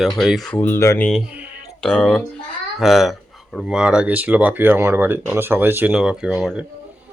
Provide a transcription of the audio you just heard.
দেখো এই ফুলদানিটা, হ্যাঁ, ওর মারা গেছিলো বাপি আমার বাড়ি, তোমরা সবাই চেনো বাপি মামাকে।